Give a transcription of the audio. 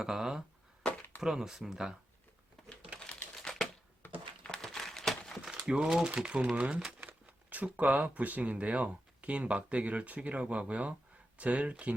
풀어 놓습니다. 요 부품은 축과 부싱인데요. 긴 막대기를 축이라고 하고요. 제일 긴